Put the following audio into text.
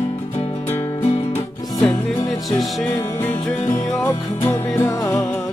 Senin hiç işin gücün yok mu biraz?